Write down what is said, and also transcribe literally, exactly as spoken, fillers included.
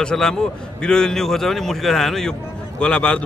लामो विरोधीले न्यु खोज्छ भने मुठी हान्नु यो गोला बारुद।